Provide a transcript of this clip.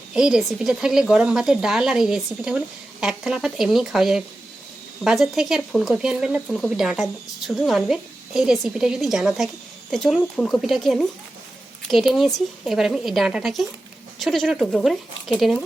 এই রেসিপিটা থাকলে গরম ভাতে ডাল আর এই রেসিপিটা হলে এক থালা ভাত এমনি খাওয়া যাবে। বাজার থেকে আর ফুলকপি আনবেন না, ফুলকপি ডাঁটা শুধু আনবেন। এই রেসিপিটা যদি জানা থাকে তো চলুন ফুলকপিটাকে আমি কেটে নিয়েছি। এবার আমি এই ডাঁটাটাকে ছোটো ছোটো টুকরো করে কেটে নেব।